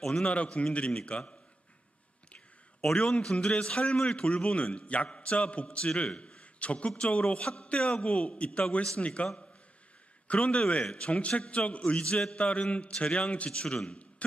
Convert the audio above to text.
어느 나라 국민들입니까? 어려운 분들의 삶을 돌보는 약자 복지를 적극적으로 확대하고 있다고 했습니까? 그런데 왜 정책적 의지에 따른 재량 지출은